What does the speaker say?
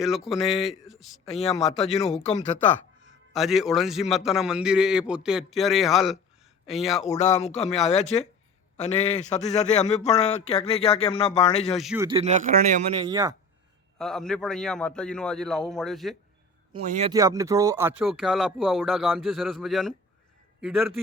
એ લોકોને અહીંયા માતાજીનો હુકમ થતાં આજે ઓળંસી માતાના મંદિરે એ પોતે અત્યારે હાલ અહીંયા ઓડા મુકામે આવ્યા છે. અને સાથે સાથે અમે પણ ક્યાંક ને ક્યાંક એમના બાણે જ હસ્યું, તેના કારણે અમને પણ અહીંયા માતાજીનો આજે લાવો મળ્યો છે. હું અહીંયાથી આપને થોડો આછો ખ્યાલ આપું. આ ઓડા ગામ છે, સરસ મજાનું. ઈડરથી.